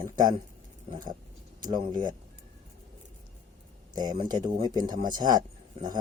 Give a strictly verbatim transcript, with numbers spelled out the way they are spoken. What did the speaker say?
อนกันนะครับร่องเลือด แต่มันจะดูไม่เป็นธรรมชาตินะครับ